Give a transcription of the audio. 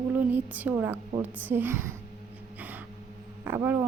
নিচ্ছে, ও রাগ করছে। আবার।